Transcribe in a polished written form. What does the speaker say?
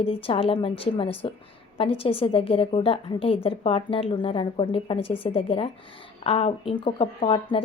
ఇది చాలా మంచి మనసు. పని చేసే దగ్గర కూడా అంటే ఇద్దరు పార్ట్నర్లు ఉన్నారనుకోండి పనిచేసే దగ్గర, ఇంకొక పార్ట్నర్.